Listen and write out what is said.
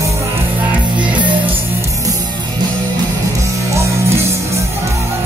Right like this.